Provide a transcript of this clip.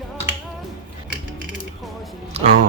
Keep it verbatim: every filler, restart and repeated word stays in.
อ๋อ